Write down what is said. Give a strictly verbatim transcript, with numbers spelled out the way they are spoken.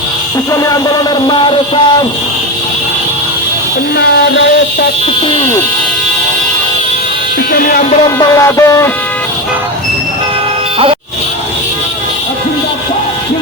ইসলামী আন্দোলনের মারকাজ, নারায়ে তাকবীর। ইসলামী আন্দোলন বাংলাদেশ।